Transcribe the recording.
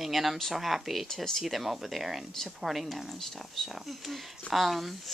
And I'm so happy to see them over there and supporting them and stuff. So.